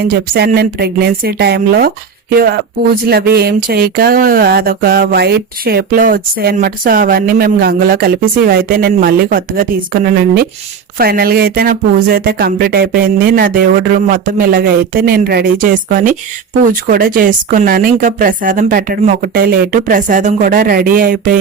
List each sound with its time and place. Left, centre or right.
0.0 s speech: right